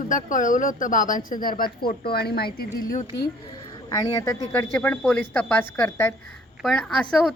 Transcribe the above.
सुद्धा कळवलं होतं बाबांसंदर्भात, फोटो आणि माहिती दिली होती आणि आता तिकडचे पण पोलीस तपास करतायत. पण असं होतं.